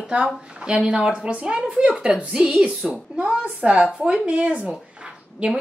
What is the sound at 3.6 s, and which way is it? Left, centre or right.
A woman's voice, right.